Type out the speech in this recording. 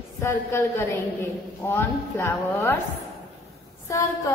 Circle करेंगे। On flowers circle.